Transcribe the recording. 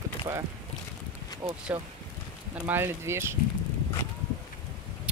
Тупая. О, все. Нормальный движ.